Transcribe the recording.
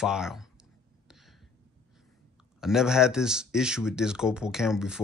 File. I never had this issue with this GoPro camera before.